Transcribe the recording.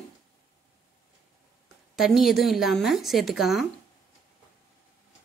தண்ணி எதுவும் இல்லாமல் சேர்த்துக்கலாம்.